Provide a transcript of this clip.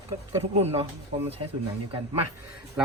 ก็ทุกรุ่นเนาะเพราะมันใช้สูตรหนังเดียวกันมา